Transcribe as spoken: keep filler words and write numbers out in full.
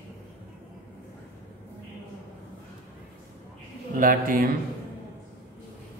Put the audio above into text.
লাটিম।